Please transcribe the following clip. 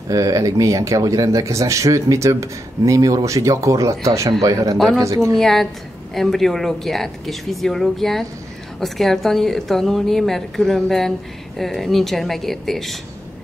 Elég mélyen kell, hogy rendelkezzen, sőt, mi több, némi orvosi gyakorlattal sem baj, ha rendelkezik. Anatómiát, embriológiát és fiziológiát, azt kell tanulni, mert különben nincsen megértés.